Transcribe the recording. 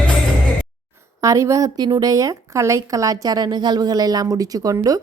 அறிவகத்தினுடைய கலை கலாச்சார நிகழ்வுகள் எல்லாம் முடிச்சு கொண்டு.